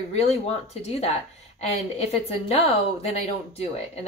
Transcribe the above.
Really want to do that? And if it's a no, then I don't do it. And